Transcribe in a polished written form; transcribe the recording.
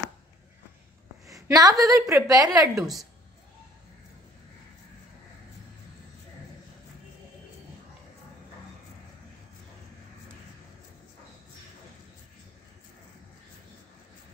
Now we will prepare laddus.